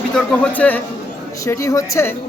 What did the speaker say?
বিতর্ক হচ্ছে সেটি হচ্ছে।